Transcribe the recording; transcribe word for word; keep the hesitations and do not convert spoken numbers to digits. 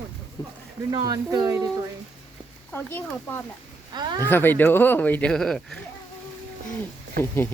ดูนอนเกยดิตัวเอง ของจริงของปลอมเนี่ย ไปดูไปดู